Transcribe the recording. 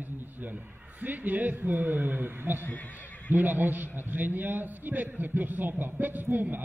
Initiales C et F Massot. De la Roche à Trénia, Skibet pur sang par Boxboom.